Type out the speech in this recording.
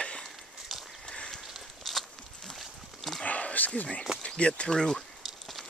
Excuse me, to get through.